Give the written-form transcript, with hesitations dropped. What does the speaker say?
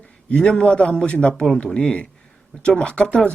2년마다 한 번씩 납부하는 돈이 좀 아깝다는.